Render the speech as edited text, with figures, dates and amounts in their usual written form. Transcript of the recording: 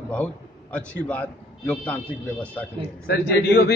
बहुत अच्छी बात लोकतांत्रिक व्यवस्था के लिए। सर, जेडीयू भी।